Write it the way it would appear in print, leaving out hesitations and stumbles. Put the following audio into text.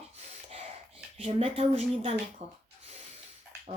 Że meta już niedaleko.